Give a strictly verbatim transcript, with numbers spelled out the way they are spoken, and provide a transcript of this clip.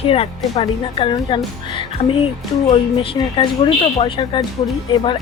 রাখতে পারি না, কারণ জানো আমি একটু ওই মেশিনের কাজ করি তো, পয়সার কাজ করি। এবার।